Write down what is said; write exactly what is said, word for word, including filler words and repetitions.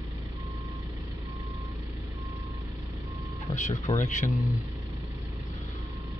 Pressure correction.